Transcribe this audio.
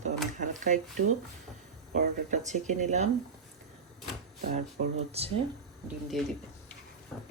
তো আমি হালকা একটু পরোটাটা ছেঁকে নিলাম, তারপর হচ্ছে ডিম দিয়ে দিব।